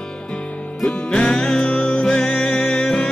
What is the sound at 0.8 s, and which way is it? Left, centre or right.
Music, left.